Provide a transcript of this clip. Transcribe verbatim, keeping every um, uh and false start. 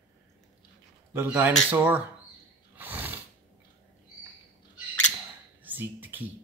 Little dinosaur. Zeke the Keep.